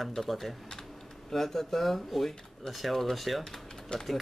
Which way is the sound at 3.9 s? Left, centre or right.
Left.